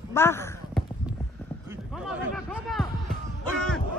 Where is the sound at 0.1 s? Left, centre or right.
Centre.